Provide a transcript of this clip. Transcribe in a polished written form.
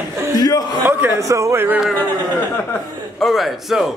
Yo. Okay, so wait. All right, so.